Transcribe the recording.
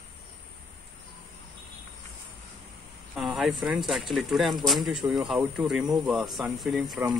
Hi friends, actually today I'm going to show you how to remove sun film from